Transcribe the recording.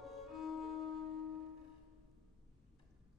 (no speech)